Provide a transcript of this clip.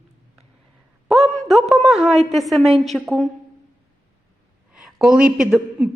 Допомагайте Семенчику. Коли під